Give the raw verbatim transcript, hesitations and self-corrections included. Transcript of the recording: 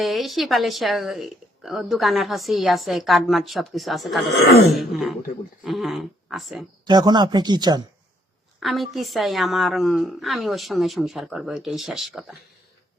এই শিপালে দোকানের হচ্ছে ই আছে, কাঠমাট সবকিছু আছে, কাগজ হ্যাঁ হ্যাঁ আছে। তো এখন আপনি কি চান? আমি কি চাই, আমার উম, আমি ওর সঙ্গে সংসার করবো, এটাই শেষ কথা।